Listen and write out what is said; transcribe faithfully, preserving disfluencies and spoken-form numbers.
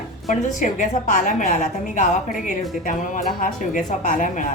पण जर शेवग्याचा पाला मिळाला, तर मी गावाकडे गेले होते त्यामुळे मला हा शेवग्याचा पाला मिळाला.